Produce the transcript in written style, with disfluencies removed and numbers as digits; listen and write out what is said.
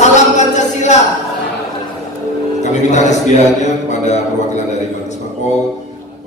Salam Pancasila. Kami minta kesediaannya kepada perwakilan dari Kesbangpol.